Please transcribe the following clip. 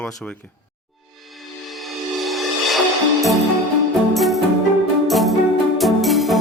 সবাইকে।